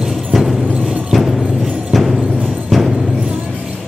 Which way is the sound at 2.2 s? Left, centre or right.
Right.